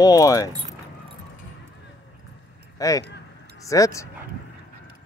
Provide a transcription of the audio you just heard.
Boy. Hey, sit.